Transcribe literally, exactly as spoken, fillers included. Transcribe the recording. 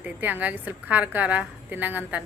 ಐತಿ. ಹಂಗಾಗಿ ಸ್ವಲ್ಪ ಖಾರ ಖಾರ ತಿನ್ನಂಗಂತ.